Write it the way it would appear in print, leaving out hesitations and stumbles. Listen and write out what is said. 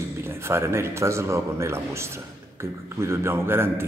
Fare né il trasloco né la mostra, cui dobbiamo garantire.